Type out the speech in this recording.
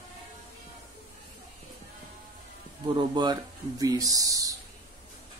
बरोबर 20.